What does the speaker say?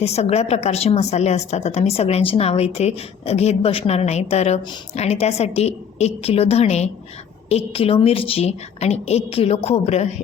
ते सगळ्या प्रकारचे मसाले असतात. आता मी सगळ्यांची नावं इथे घेत बसणार नाही. तर आणि त्यासाठी 1 किलो धणे, 1 किलो मिरची आणि 1 किलो खोबरं.